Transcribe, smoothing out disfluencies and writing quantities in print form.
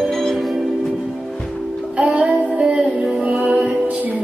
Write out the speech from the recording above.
I've been watching.